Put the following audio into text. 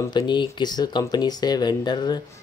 किस कंपनी से वेंडर।